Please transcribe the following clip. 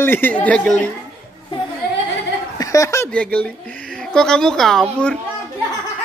Dia geli. Dia geli. Kok kamu kabur?